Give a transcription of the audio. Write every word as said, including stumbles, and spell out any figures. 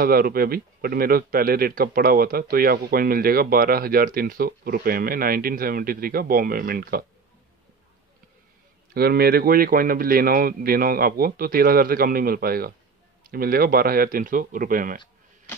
हज़ार रुपये अभी, बट मेरे पहले रेट का पड़ा हुआ था, तो ये आपको कॉइन मिल जाएगा बारह हज़ार तीन सौ रुपये में, nineteen seventy three का बॉम्बे मिंट का। अगर मेरे को ये कॉइन अभी लेना हो देना हो आपको तो तेरह हज़ार से कम नहीं मिल पाएगा, ये मिल जाएगा बारह हज़ार तीन सौ रुपये में।